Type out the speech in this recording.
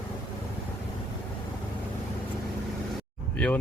Yun.